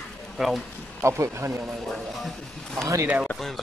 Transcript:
But I'll put honey on my water. I'll honey that.